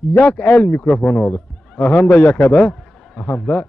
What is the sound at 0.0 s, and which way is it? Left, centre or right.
A man's voice, left.